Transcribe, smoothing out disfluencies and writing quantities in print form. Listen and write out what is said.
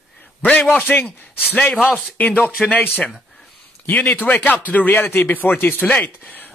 Brainwashing, slave house indoctrination. You need to wake up to the reality before it is too late.